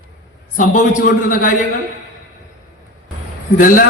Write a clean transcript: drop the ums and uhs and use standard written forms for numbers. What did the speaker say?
സംഭവിച്ചുകൊണ്ടിരുന്ന കാര്യങ്ങൾ, ഇതെല്ലാം.